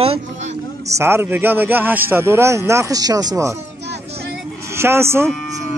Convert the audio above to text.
Сар бега мега 8 дора. Нархиш чанд сум аст? Чанд сум?